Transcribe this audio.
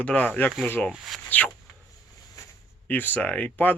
Бедра як ножом. І все. І падає.